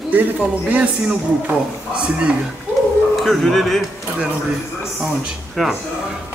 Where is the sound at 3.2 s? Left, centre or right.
Centre.